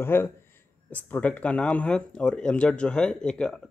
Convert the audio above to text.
है इस प्रोडक्ट का नाम है और एमजेड जो है एक।